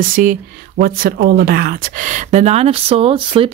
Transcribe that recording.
See what's it all about. The Nine of Swords, sleep.